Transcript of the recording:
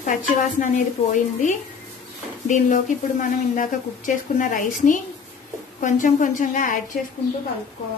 పచ్చివాసన అనేది పోయింది. దీనిలోకి ఇప్పుడు మనం ఇందాక కుక్ చేసుకున్న రైస్ని కొంచెం కొంచెంగా యాడ్ చేసుకుంటూ కలుపుకోవాలి.